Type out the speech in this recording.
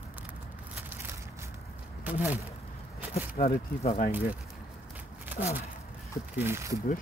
Oh nein, ich hab's gerade tiefer reingeschüppt hier ins Gebüsch.